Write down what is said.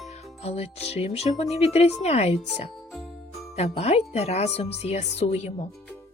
Але чим же вони відрізняються? Давайте разом з'ясуємо.